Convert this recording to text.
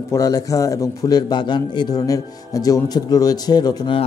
পড়ালেখা এবং ফুলের বাগান, এই ধরনের যে অনুচ্ছেদগুলো রয়েছে রচনা।